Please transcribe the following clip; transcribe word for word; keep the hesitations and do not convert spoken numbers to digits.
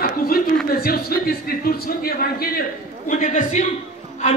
La Cuvântul Lui Dumnezeu, Sfânte Scripturi, Sfânte Evanghelie, unde găsim.